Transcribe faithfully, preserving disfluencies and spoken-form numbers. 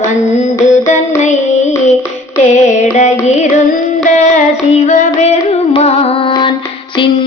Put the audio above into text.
வந்து தன்னை தேட இருந்த சிவபெருமான்.